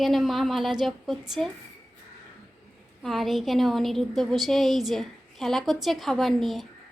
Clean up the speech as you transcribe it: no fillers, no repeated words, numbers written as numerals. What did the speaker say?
এখানে মা মালা জপ করছে, আর এইখানে অনিরুদ্ধ বসে এই যে খেলা করছে খাবার নিয়ে।